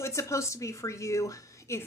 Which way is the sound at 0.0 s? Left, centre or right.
Left.